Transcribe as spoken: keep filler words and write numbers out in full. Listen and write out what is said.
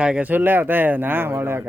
ก็สุดแล้วแต่นะว่าแล้ว